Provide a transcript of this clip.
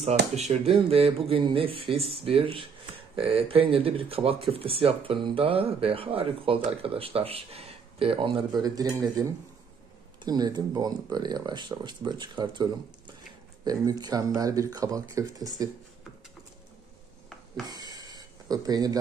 Saat pişirdim ve bugün nefis bir peynirli bir kabak köftesi yaptığında ve harika oldu arkadaşlar. Ve onları böyle dilimledim. Dilimledim ve onu böyle yavaş yavaş böyle çıkartıyorum. Ve mükemmel bir kabak köftesi. Üf, o peynirler.